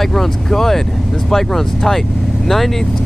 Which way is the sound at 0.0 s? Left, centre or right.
Centre.